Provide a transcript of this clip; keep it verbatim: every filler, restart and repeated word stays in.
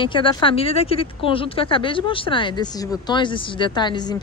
Que é da família daquele conjunto que eu acabei de mostrar, hein? Desses botões, desses detalhes em